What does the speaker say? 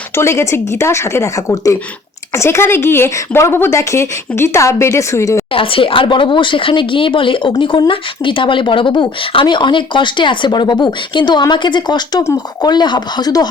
চলে গেছে গীতার সাথে দেখা করতে। সেখানে গিয়ে বড়বাবু দেখে গীতা বেডে শুয়ে রয়ে আছে। আর বড়বাবু সেখানে গিয়ে বলে, অগ্নিকন্যা। গীতা বলে, বড়বাবু আমি অনেক কষ্টে আছে বড়বাবু, কিন্তু আমাকে যে কষ্ট করলে শুধু।